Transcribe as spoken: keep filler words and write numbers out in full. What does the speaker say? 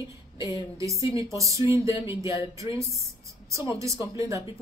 Um, they see me pursuing them in their dreams. Some of these complaints that people